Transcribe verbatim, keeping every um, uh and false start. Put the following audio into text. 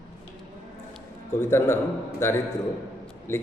কবিতার নাম দারিদ্র।